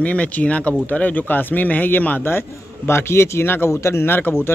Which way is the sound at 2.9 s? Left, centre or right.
Left.